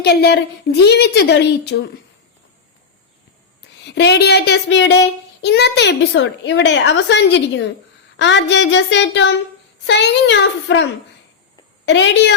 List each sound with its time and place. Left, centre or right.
0.0 s child singing: left
3.8 s child singing: left
11.9 s child singing: left